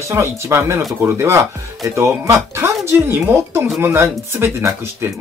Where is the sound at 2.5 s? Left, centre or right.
Right.